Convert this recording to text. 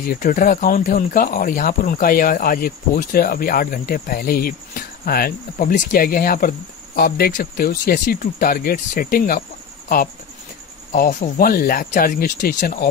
ये Twitter account है उनका और यहाँ पर उनका यह आज एक पोस्ट अभी 8 घंटे पहले ही पब्लिश किया गया है। यहाँ पर आप देख सकते हो, CESC to target setting up of 1 lakh charging station।